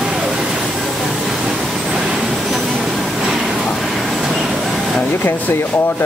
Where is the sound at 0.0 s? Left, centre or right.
Centre.